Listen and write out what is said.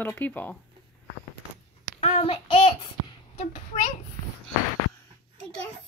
Little people? It's the prince. The guest.